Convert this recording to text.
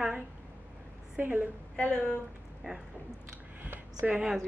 Hi. Say hello. Hello. Yeah. So your hair has